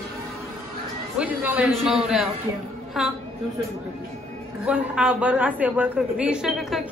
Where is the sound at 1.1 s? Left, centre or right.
Centre.